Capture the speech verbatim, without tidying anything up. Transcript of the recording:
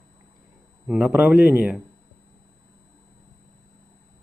Направление.